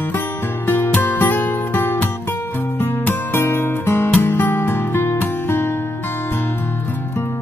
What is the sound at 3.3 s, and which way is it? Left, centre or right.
Music, left.